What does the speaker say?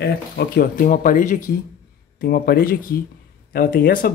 É, aqui ó, tem uma parede aqui, tem uma parede aqui. Ela tem essa